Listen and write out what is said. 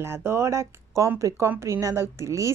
Acumuladora, que compro y compro y nada utilizo.